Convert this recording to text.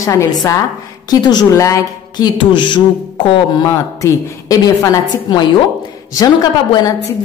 Chanèl sa, ki toujou like, ki toujou kòmante. Ebyen fanatik mwen yo, jan nou kapab wè nan tit.